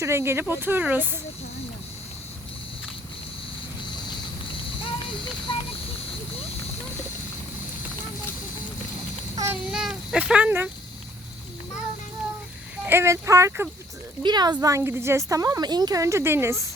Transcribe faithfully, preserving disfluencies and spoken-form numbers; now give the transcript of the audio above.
Şuraya gelip otururuz. Anne. Efendim? Evet, parka birazdan gideceğiz, tamam mı? İlk önce deniz.